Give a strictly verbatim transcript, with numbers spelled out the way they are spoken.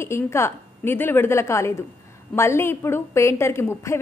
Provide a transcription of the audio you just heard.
ఇంకా నిధులు విడుదల కాలేదు. మళ్లీ ఇప్పుడు పెయింటర్కి ముప్పై.